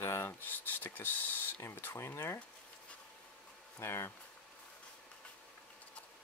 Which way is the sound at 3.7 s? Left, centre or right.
Left.